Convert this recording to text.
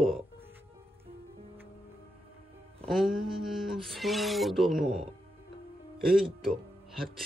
ソードの8、8。